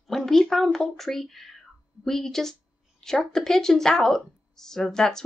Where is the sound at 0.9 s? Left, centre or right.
Centre.